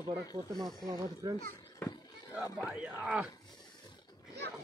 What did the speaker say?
పడకపోతే మాకు అవ్వదు ఫ్రెండ్స్. అబ్బాయా.